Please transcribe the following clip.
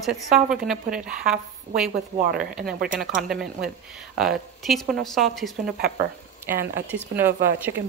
Once it's soft, we're going to put it halfway with water, and then we're going to condiment with a teaspoon of salt, teaspoon of pepper, and a teaspoon of chicken.